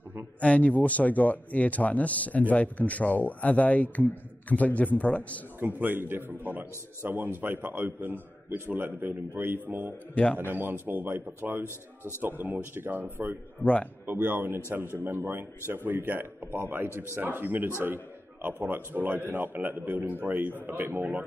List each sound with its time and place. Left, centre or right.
0.4 s a man's voice: left
5.6 s a man's voice: right
13.6 s a man's voice: left
14.0 s a man's voice: right